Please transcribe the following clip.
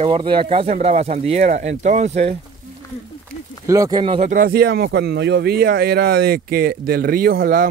Borde de acá sembraba sandillera. Entonces, lo que nosotros hacíamos cuando no llovía era de que del río jalábamos.